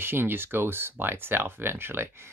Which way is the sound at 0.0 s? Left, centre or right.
Right.